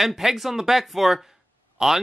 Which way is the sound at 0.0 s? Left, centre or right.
Centre.